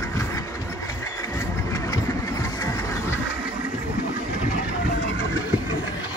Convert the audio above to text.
(no speech)